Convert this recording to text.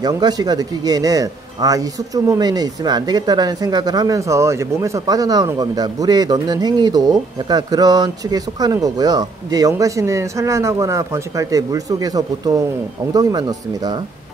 연가시가 느끼기에는 아, 이 숙주 몸에는 있으면 안 되겠다라는 생각을 하면서 이제 몸에서 빠져나오는 겁니다. 물에 넣는 행위도 약간 그런 측에 속하는 거고요. 이제 연가시는 산란하거나 번식할 때 물속에서 보통 엉덩이만 넣습니다.